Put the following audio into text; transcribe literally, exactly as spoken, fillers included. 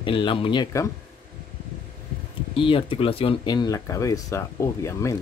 En la muñeca y articulación en la cabeza, obviamente.